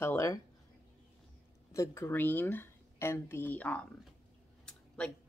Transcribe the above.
Color, the green and the like